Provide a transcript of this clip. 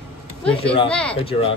What is that? Here's your rock. Here's your rock.